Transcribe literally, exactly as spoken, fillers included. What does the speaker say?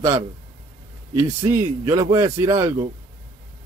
Y sí, yo les voy a decir algo.